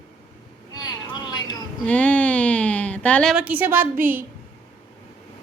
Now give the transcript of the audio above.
হ্যাঁ, তাহলে আবার কিসে বাঁধবি?